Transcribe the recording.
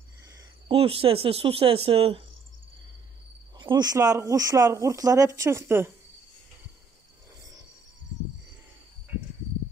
Kuş sesi, su sesi, kuşlar, kurtlar hep çıktı.